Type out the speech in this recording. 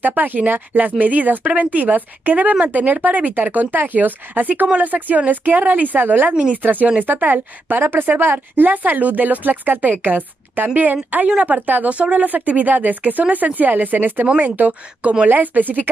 Esta página las medidas preventivas que debe mantener para evitar contagios, así como las acciones que ha realizado la administración estatal para preservar la salud de los tlaxcaltecas. También hay un apartado sobre las actividades que son esenciales en este momento, como la especificación.